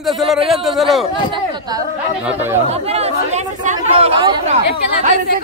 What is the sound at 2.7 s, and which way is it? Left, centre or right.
Speech, centre.